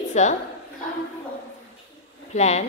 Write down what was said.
Pizza. Plan.